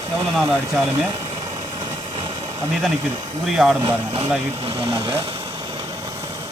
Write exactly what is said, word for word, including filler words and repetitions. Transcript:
எவ்வளோ நாள் அடித்தாலுமே அப்படியே தான் நிற்குது. உருகி ஆடும் பாருங்கள். நல்லா ஹீட் கொடுத்தோம்னாக்க.